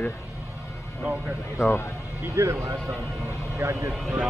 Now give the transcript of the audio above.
Oh, okay. So. He did it last time. Yeah, I did.